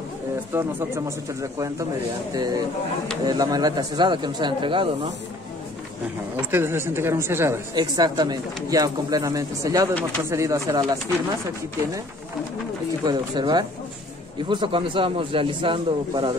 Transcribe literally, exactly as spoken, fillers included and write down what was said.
Esto nosotros hemos hecho el recuento mediante eh, la maleta cerrada que nos ha entregado, ¿no? Ajá. ¿A ustedes les entregaron cerradas? Exactamente, ya completamente sellado. Hemos procedido a hacer a las firmas, aquí tiene, aquí puede observar. Y justo cuando estábamos realizando para